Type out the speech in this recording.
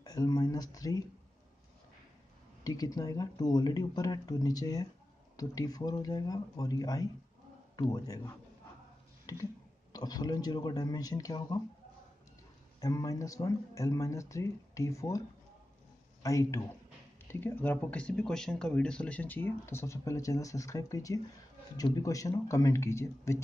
L minus 3 T कितना आएगा, 2 already ऊपर है, 2 नीचे है, तो T4 हो जाएगा और ये I 2 हो जाएगा, ठीक है। तो एप्सिलॉन 0 का डायमेंशन क्या होगा, m minus 1 L minus 3 T4 I 2, ठीक है। अगर आपको किसी भी क्वेश्चन का वीडियो सोल्यूशन चाहिए तो सबसे पहले चैनल सब्सक्राइब कीजिए, जो भी क्वेश्चन हो कमेंट कीजिए।